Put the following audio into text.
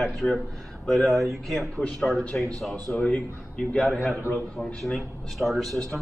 Trip, but you can't push start a chainsaw, so you've got to have the rope functioning, the starter system.